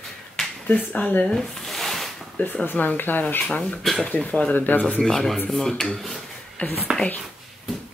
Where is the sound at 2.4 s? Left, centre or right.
Left.